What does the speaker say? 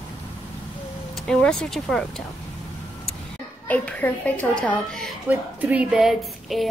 And we're searching for a hotel. A perfect hotel with 3 beds.